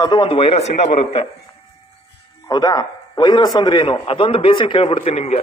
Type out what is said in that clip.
ಅದು ಒಂದು ವೈರಸ್ ಇಂದ ಬರುತ್ತೆ, ಹೌದಾ? ವೈರಸ್ ಅಂದ್ರೆ ಏನು ಅದೊಂದು ಬೇಸಿಕ್ ಹೇಳ್ಬಿಡ್ತೀನಿ ನಿಮ್ಗೆ.